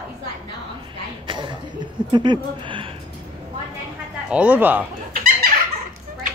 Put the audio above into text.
He's like, no, I'm staying. My nan had that. Oliver.